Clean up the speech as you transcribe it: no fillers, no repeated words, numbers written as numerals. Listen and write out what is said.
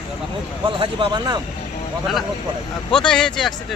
লুৎফল হাজি বাবার নাম, বাবার নাম লুৎফল হাজি। কোথায় হয়েছে অ্যাক্সিডেন্ট?